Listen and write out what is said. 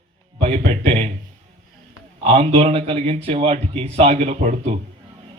భయపెట్టే, ఆందోళన కలిగించే వాటికి సాగిల పడుతూ.